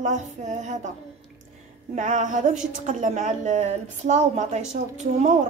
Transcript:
الله في هذا مع هذا باش يتقلى مع البصله ومطيشه والثومه.